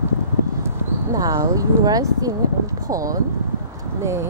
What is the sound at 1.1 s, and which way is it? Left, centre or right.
Speech, right.